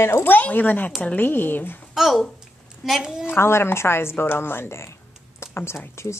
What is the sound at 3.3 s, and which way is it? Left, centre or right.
Speech, left.